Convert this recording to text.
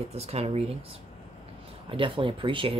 Get this kind of readings. I definitely appreciate it.